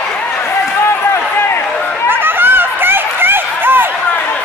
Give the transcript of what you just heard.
Go, go, go! Skate, skate, skate!